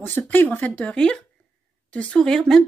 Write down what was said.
On se prive en fait de rire, de sourire, même.